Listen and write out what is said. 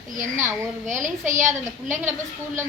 என்ன ஒரு வேலையும் செய்யாத அந்த பிள்ளைங்கள போய் ஸ்கூலில்.